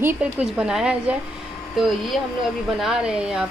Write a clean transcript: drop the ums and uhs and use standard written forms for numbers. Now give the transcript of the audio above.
यहीं पर कुछ बनाया जाए। तो ये हम लोग अभी बना रहे हैं यहाँ।